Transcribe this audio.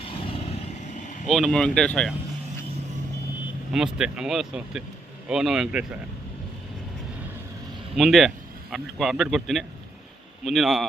ಓ ನಮೋ ವೆಂಕಟೇಶಾಯ. ನಮಸ್ತೆ, ನಮಸ್ತೆ, ನಮಸ್ತೆ. ಓ ನಮೋ ವೆಂಕಟೇಶಾಯ. ಮುಂದೆ ಅಪ್ಡೇಟ್ ಕೊಡ್ತೀನಿ ಮುಂದಿನ.